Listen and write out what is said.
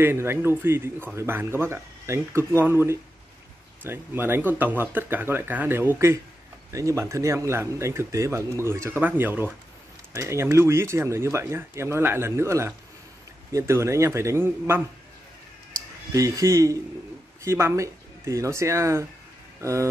Đánh rô phi thì cũng khỏi phải bàn các bác ạ, đánh cực ngon luôn ý. Đấy, mà đánh con tổng hợp tất cả các loại cá đều ok. Đấy, như bản thân em cũng làm đánh thực tế và cũng gửi cho các bác nhiều rồi. Đấy, anh em lưu ý cho em là như vậy nhá. Em nói lại lần nữa là điện tử này anh em phải đánh băm, vì khi băm ấy thì nó sẽ